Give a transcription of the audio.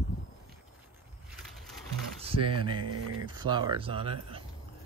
I don't see any flowers on it.